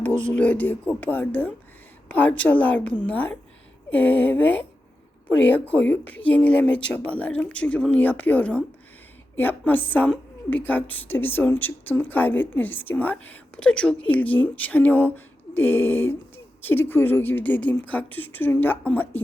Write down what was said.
Bozuluyor diye kopardığım parçalar bunlar. Ve buraya koyup yenileme çabalarım. Çünkü bunu yapıyorum. Yapmazsam bir kaktüste bir sorun çıktı mı kaybetme riskim var. Bu da çok ilginç. Hani o kedi kuyruğu gibi dediğim kaktüs türünde ama.